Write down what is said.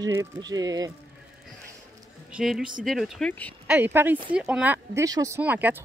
J'ai élucidé le truc. Allez, par ici, on a des chaussons à 4